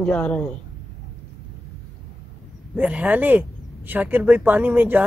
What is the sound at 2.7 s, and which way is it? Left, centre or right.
Speech, centre.